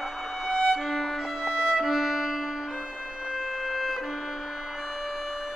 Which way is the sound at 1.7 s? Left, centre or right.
Centre.